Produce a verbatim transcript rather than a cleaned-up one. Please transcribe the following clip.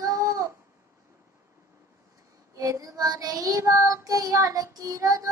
எதுவரை வாழ்க்கை அழைக்கிறதோ.